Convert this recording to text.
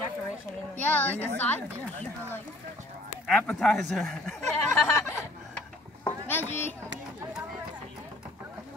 Decoration. Yeah, like a side dish. Or like Appetizer. Veggie.